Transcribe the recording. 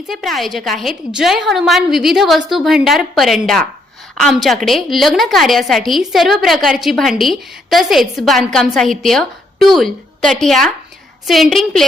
चे प्रायोजक आहेत जय हनुमान विविध वस्तू भंडार, परंडा. आमच्याकडे लग्न कार्यासाठी सर्व प्रकारची भांडी तसेच बांधकाम साहित्य, टूल, तठ्या, सेंटरिंग प्लेट.